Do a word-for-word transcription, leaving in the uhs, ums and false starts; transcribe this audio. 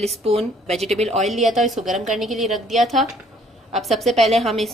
Spoon vegetable oil लिया था, इसको गर्म करने के लिए रख दिया था। अब सबसे पहले हम इस।